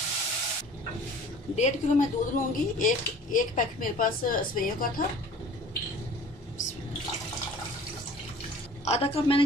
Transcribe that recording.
1.5 kilo मैं दूध लूँगी। एक पैकेट मेरे पास सेवइयों का था। आधा कप मैंने।